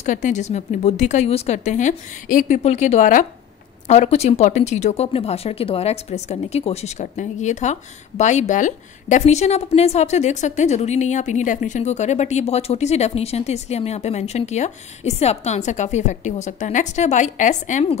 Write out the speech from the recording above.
करते हैं, जिसमें अपनी बुद्धि का यूज़ करते हैं एक पीपल के द्वारा और कुछ इंपॉर्टेंट चीज़ों को अपने भाषण के द्वारा एक्सप्रेस करने की कोशिश करते हैं। ये था by bell. Definition आप अपने हिसाब से देख सकते हैं, जरूरी नहीं है आप इन्हीं डेफिनेशन को करें, बट ये बहुत छोटी सी डेफिनेशन थी इसलिए हमने यहाँ पे मेंशन किया, इससे आपका आंसर काफ़ी इफेक्टिव हो सकता है। नेक्स्ट है बाई SM।